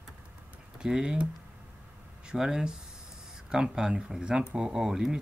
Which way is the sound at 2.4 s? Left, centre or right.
Centre.